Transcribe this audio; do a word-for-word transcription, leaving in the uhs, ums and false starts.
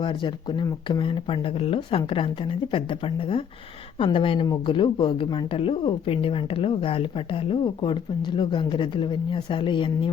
వారు జరుపుకునే ముఖ్యమైన పండుగల్లో సంక్రాంతి అనేది పెద్ద పండుగ. అందమైన ముగ్గులు, భోగి మంటలు, పిండి వంటలు, గాలిపటాలు, కోడిపుంజులు, గంగిరెద్దుల విన్యాసాలు ఇవన్నీ.